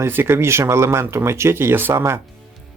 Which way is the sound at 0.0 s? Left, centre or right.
Right.